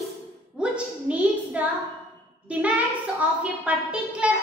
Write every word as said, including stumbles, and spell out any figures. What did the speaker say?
Which needs the demands of a particular.